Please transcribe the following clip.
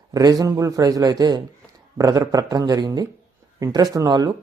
Reasonable ప్రైస్లో అయితే brother పెట్టడం జరిగింది. ఇంట్రెస్ట్ ఉన్న వాళ్ళు.